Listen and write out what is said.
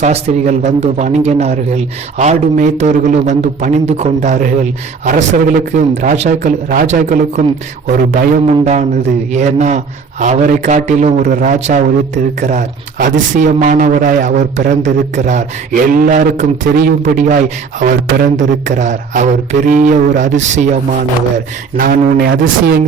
சாஸ்திரிகள் வந்து வணங்கினார்கள். ஆடு மேய்த்தவர்களும் வந்து பணிந்து கொண்டார்கள். அரசர்களுக்கும் ராஜாக்களுக்கும் ஒரு பயம் உண்டானது. ஏன்னா அவரை காட்டிலும் ஒரு ராஜா உதித்திருக்கிறார். அதிசயமானவராய் அவர் பிறந்திருக்கிறார். எல்லாருக்கும் தெரியும்படியாய் அவர் பிறந்திருக்கிறார். அவர் பெரிய ஒரு அதிசயமானவர். நான் உன்னை அதிசயங்கள்.